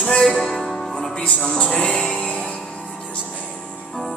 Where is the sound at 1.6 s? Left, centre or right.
Left.